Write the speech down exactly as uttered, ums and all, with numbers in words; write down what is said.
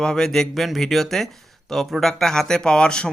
ভাবে দেখবেন ভিডিওতে। তো প্রোডাক্টটা হাতে পাওয়ার সময়।